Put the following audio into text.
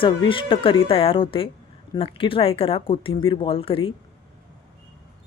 चविष्ट करी तयार होते. नक्की ट्राय करा कोथिंबीर बॉल करी.